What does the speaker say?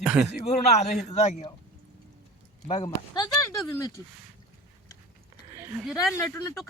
ती पिशवी भरून आलं इथं जागेवर बघ मग. चल डोबी मिरची. जिरा नटू नटू.